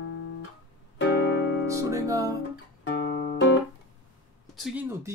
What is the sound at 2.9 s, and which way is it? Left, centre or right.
Music, left.